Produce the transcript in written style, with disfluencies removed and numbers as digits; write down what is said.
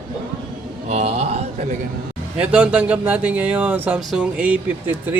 Ah, talaga na. Ito ang tanggap natin ngayon, Samsung A53.